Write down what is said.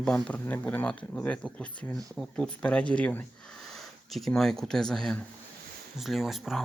Бампер не буде мати випуклості, він отут спереді рівний, тільки має кути загину. Зліва, справа.